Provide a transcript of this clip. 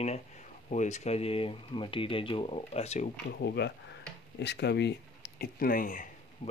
है। और इसका ये मटेरियल जो ऐसे ऊपर होगा इसका भी इतना ही है।